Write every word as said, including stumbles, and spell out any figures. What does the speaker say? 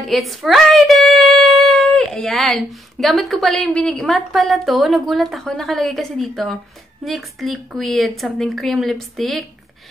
It's Friday! Ayan. Gamit ko pala yung binig... Matte pala to. Nagulat ako. Nakalagay kasi dito. N Y X Liquid something cream lipstick.